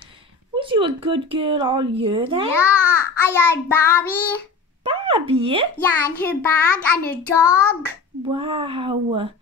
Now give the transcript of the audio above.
Was you a good girl all year then? Yeah, I had Barbie. Barbie? Yeah, and her bag and her dog. Wow.